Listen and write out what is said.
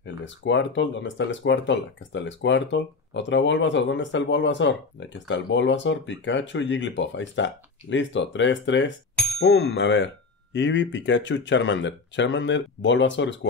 El Squirtle, ¿dónde está el Squirtle? Acá está el Squirtle. Otro Bulbasaur, ¿dónde está el Bulbasaur? Aquí está el Bulbasaur, Pikachu y Jigglypuff. Ahí está. Listo, 3, 3. ¡Pum! A ver. Eevee, Pikachu, Charmander. Charmander, Bulbasaur, Squirtle.